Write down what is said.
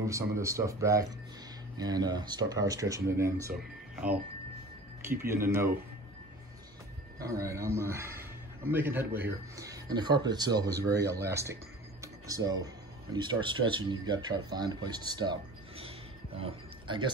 Move some of this stuff back and start power stretching it in. So I'll keep you in the know. All right, I'm making headway here, and the carpet itself is very elastic. So when you start stretching, you've got to try to find a place to stop. I guess.